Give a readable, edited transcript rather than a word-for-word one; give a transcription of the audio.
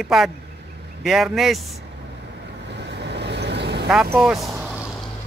Lipad Biyernes. Tapos.